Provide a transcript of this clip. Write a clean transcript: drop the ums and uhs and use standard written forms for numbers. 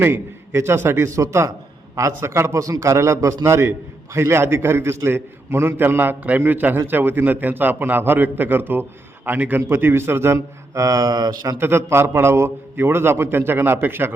नाही याच्यासाठी स्वतः आज सकाळपासून कार्यालयात बसणारे पहिले अधिकारी दिसले, म्हणून त्यांना क्राईम न्यूज चॅनलच्या वतीनं त्यांचा आपण आभार व्यक्त करतो आणि गणपती विसर्जन शांततेत पार पडावं एवढंच आपण त्यांच्याकडनं अपेक्षा करतो.